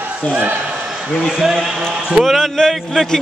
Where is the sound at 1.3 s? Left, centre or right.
Centre.